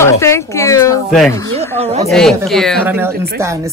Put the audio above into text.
Thank you. Thanks. Thank you. Caramel instant.